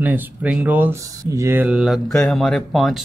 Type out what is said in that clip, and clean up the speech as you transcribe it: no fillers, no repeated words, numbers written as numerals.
Spring rolls ये लग गए हमारे 5।